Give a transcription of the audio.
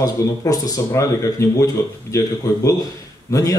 Бы, ну просто собрали как-нибудь, вот где какой был. Но нет.